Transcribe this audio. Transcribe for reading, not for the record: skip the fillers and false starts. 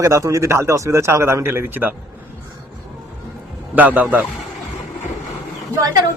দাও, তুমি যদি ঢালতে অসুবিধা হচ্ছে আমাকে দাও, আমি ঢেলে দিচ্ছি, দাও দাও দাও দাও। জলটা।